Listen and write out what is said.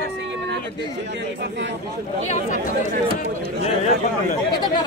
ये।